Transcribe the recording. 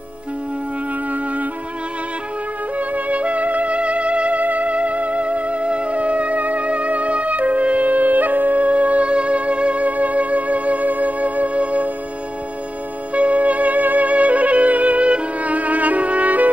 (no speech)